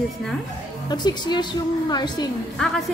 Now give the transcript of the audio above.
Years na? Nag 6 years yung nursing. Ah, kasi.